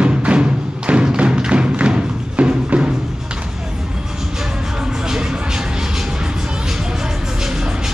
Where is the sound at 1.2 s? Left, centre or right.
Right.